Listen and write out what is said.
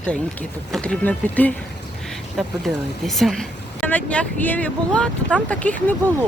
Тенькі, тут потрібно піти та подивитися. Я на днях в Єві була, то там таких не було.